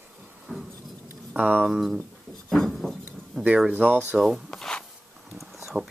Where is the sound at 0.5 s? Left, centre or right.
Centre.